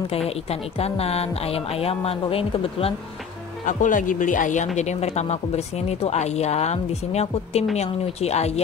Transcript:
Kayak ikan-ikanan, ayam-ayaman. Pokoknya ini kebetulan aku lagi beli ayam, jadi yang pertama aku bersihin itu ayam. Di sini aku tim yang nyuci ayam.